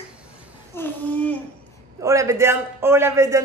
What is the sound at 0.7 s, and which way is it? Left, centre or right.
Speech, centre.